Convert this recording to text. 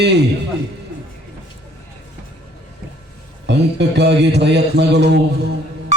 ಅಂಕಕ್ಕಾಗಿ ಪ್ರಯತ್ನಗಳು.